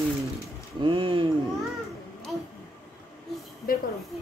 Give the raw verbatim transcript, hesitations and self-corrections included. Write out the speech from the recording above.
হুম। বের করো।